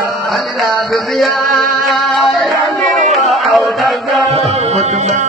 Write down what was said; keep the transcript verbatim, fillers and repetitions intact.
Ahmadou.